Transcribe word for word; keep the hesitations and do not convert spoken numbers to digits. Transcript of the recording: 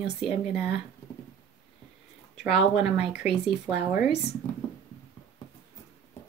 You'll see I'm gonna draw one of my crazy flowers.